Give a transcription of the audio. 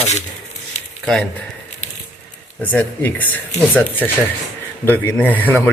Kind ZX. Ну, Z це ще до війни.